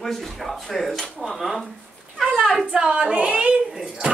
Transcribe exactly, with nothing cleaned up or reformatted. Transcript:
Where's this cat upstairs? Hi, Mum. Hello, darling. Oh,